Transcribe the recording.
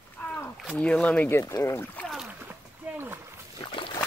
You let me get through. Dang it.